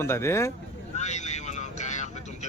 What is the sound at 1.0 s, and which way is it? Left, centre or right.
Vehicle, left.